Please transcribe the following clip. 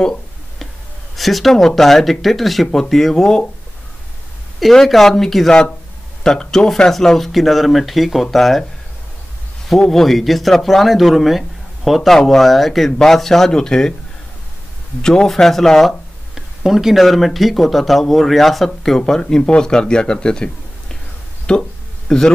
System होता है, dictatorship होती है, वो एक आदमी की ज़ात तक जो फैसला उसकी नज़र में ठीक होता है वो वही, जिस तरह पुराने दौर में होता हुआ है कि बादशाह जो थे, जो फैसला उनकी नज़र में ठीक होता था वो रियासत के ऊपर इम्पोज कर दिया करते थे। तो।